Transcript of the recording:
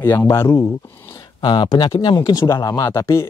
Yang baru, penyakitnya mungkin sudah lama, tapi